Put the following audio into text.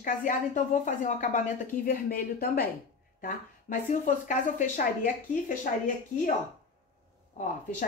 Caseada, então vou fazer um acabamento aqui em vermelho também, tá? Mas se não fosse o caso, eu fecharia aqui, ó. Ó, fecharia.